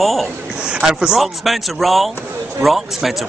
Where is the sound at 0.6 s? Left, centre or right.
Centre.